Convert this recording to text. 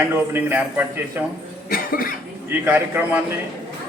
Grand ఓపెనింగ్ని ఏర్పాటు చేశాం. ఈ కార్యక్రమాన్ని